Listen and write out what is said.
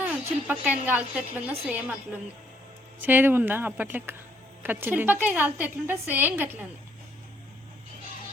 చిల్పక్కాయని కాలితే ఎట్లుందో సేమ్ అట్లుంది. చేదు ఉందా అప్పట్లెక్క? కచ్చి. చిల్పక్కాయ కాలితే ఎట్లుంటే సేమ్ గట్లుంది.